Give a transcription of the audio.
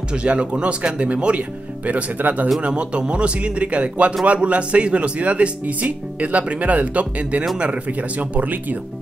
Muchos ya lo conozcan de memoria, pero se trata de una moto monocilíndrica de 4 válvulas, 6 velocidades y sí, es la primera del top en tener una refrigeración por líquido.